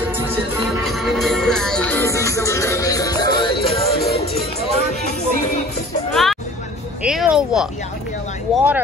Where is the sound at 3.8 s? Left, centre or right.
Left.